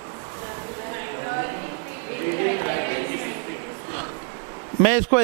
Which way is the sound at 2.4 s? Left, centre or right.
Right.